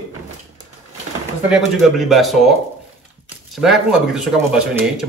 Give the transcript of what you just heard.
Terus tadi aku juga beli bakso. Sebenarnya aku nggak begitu suka sama bakso ini.